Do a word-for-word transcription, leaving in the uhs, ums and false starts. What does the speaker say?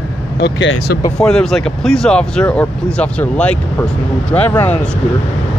Okay, so before there was like a police officer or police officer-like person who would drive around on a scooter.